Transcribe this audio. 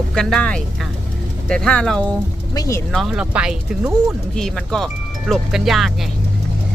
กันได้อ่ะแต่ถ้าเราไม่เห็นเนาะเราไปถึงนู่นบางทีมันก็หลบกันยากไง